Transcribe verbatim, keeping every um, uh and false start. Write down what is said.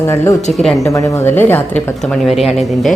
ഉച്ചയ്ക്ക് രണ്ട് മണി മുതൽ രാത്രി പത്ത് മണി വരെയാണ് ഇതിന്റെ.